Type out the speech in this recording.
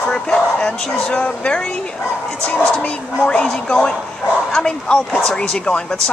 For a pit, and she's very, it seems to me, more easygoing. I mean, all pits are easygoing, but